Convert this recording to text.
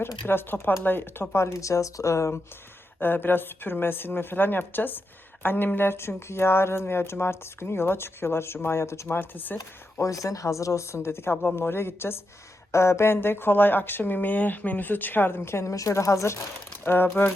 Biraz toparlayacağız. Biraz süpürme, silme falan yapacağız. Annemler çünkü yarın veya cumartesi günü yola çıkıyorlar. Cuma ya da cumartesi. O yüzden hazır olsun dedik. Ablamla oraya gideceğiz. Ben de kolay akşam yemeği menüsü çıkardım kendime. Şöyle hazır.